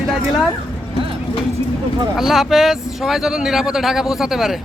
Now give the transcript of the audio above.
বিদায় দিলাম, আল্লাহ হাফেজ। সবাই যেন নিরাপদে ঢাকা পৌঁছাতে পারে।